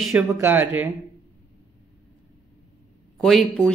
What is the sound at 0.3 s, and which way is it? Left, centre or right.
Speech, centre.